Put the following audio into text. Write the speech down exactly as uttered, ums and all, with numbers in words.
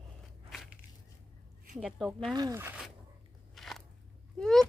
อย่าตกนะ